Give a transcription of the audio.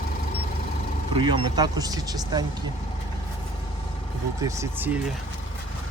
Прийоми також всі чистенькі, болти всі цілі.